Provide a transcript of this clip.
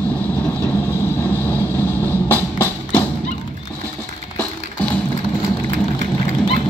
(no speech)